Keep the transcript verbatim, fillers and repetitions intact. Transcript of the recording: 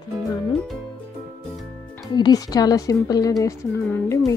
ఇది చాలా సింపుల్గా చేస్తున్నానండి. మీకు.